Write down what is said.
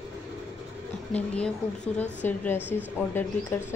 अपने लिए खूबसूरत से ड्रेसेस ऑर्डर भी कर सकते।